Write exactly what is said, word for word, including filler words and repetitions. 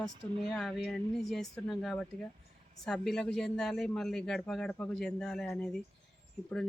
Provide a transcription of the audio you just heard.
వస్తున్నాయో అవి అన్నీ చేస్తున్నాం కాబట్టి సభ్యులకు చెందాలి, మళ్ళీ గడప గడపకు చెందాలి అనేది ఇప్పుడు.